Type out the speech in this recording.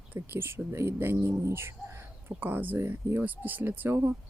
Такі, що і день, і ніч показує. І ось після цього.